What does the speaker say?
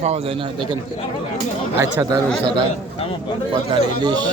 পাওয়া যায় না। দেখেন আচ্ছা দারুণ সাদা পদ্মার ইলিশ।